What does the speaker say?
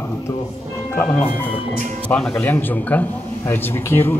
To ka lah ban long kata ka rukom. Ba na ka liang jong ka GBK ruh.